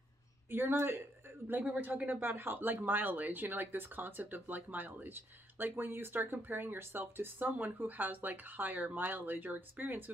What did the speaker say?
You're not, like we were talking about how like mileage, you know, like this concept of like mileage. Like when you start comparing yourself to someone who has like higher mileage or experience, who